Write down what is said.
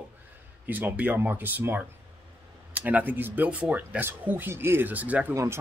He's going to be our Marcus Smart. And I think he's built for it. That's who he is. That's exactly what I'm trying.